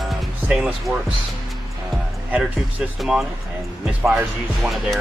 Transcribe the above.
Stainless Works header tube system on it, and Misfire's used one of their